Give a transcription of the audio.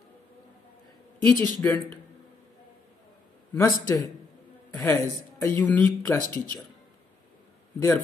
Each student must has a unique class teacher.